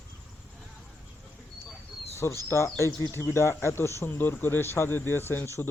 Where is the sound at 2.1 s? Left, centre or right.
Left.